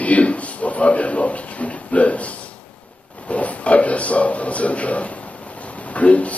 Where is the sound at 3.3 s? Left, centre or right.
Left.